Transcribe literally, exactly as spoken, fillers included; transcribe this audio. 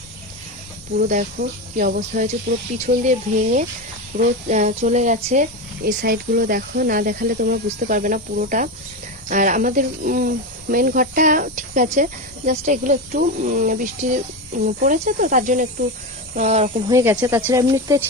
পুরো দেখো কি অবস্থা হয়েছে, পুরো পিছন দিয়ে ভেঙে পুরো চলে গেছে। এই সাইডগুলো দেখো, না দেখালে তোমরা বুঝতে পারবে না পুরোটা। আর আমাদের মেন ঘরটা ঠিক আছে, জাস্ট এগুলো একটু বৃষ্টি পড়েছে তো তার জন্য একটু ওরকম হয়ে গেছে, তাছাড়া এমনিতে।